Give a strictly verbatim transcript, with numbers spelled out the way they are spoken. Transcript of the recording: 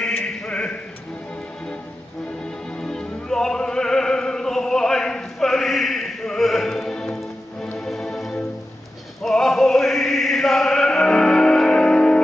La vedova infelice, a voi la.